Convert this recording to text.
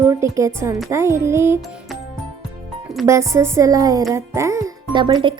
Tickets ಅಂತ. ಇಲ್ಲಿ buses ಎಲ್ಲ ಇರುತ್ತೆ, ಡಬಲ್ ಡೆಕ್ಕರ್.